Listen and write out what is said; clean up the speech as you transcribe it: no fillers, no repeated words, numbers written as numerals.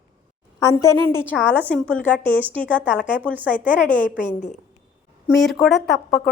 అంతేనండి, చాలా సింపుల్గా టేస్టీగా తలకాయ పులుసు అయితే రెడీ అయిపోయింది. మీరు కూడా తప్పకుండా.